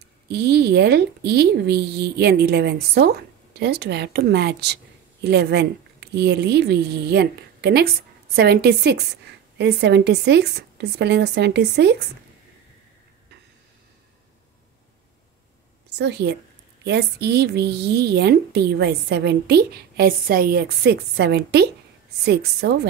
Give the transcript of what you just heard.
ELEVEN, 11. So just we have to match 11, ELEVEN. Okay, next 76. Where is 76? The spelling of 76. So here SEVENTY 70, SIX 6 76. So